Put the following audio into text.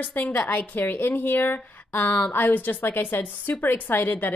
First thing that I carry in here, I was just, like I said, super excited that